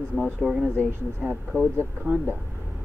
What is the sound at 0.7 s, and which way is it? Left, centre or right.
Speech, right.